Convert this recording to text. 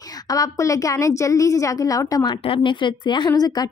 अब आपको लेके आना है, जल्दी से जाके लाओ टमाटर अपने फ्रिज से, उसे कट।